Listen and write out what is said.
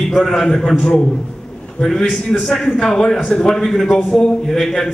Got it under control. When we seen the second cow, I said, what are we going to go for? He reckoned.